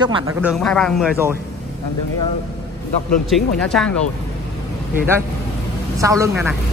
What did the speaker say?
Trước mặt là có đường 23 tháng 10 rồi, là đường dọc đường chính của Nha Trang rồi. Thì đây, sau lưng này này.